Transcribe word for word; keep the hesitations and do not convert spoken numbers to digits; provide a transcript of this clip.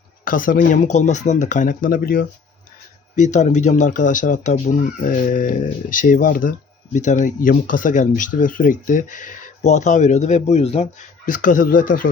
Kasanın yamuk olmasından da kaynaklanabiliyor. Bir tane videomda arkadaşlar hatta bunun ee, şey vardı. Bir tane yamuk kasa gelmişti ve sürekli bu hata veriyordu ve bu yüzden biz kasa düzelttikten sonra.